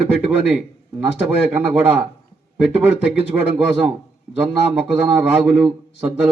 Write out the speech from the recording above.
పెట్టుకొని నష్టపోయే కన్నా కూడా పెట్టుబడి తగ్గించుకోవడం కోసం జొన్న, మొక్కజొన్న, రాగులు, సద్దలు.